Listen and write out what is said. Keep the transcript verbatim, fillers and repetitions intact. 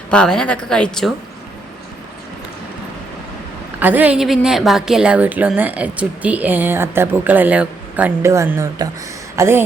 അപ്പോൾ അവനതൊക്കെ കഴിച്ചു. അത് കഴിഞ്ഞ് പിന്നെ ബാക്കി എല്ലാ വീട്ടിലൊന്ന് ചുറ്റി അത്തപ്പൂക്കളെല്ലാം കണ്ടു വന്നു കേട്ടോ. അത് കഴിഞ്ഞ്.